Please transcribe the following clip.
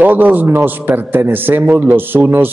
Todos nos pertenecemos los unos